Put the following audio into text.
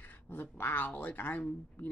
I was like, wow, like I'm, you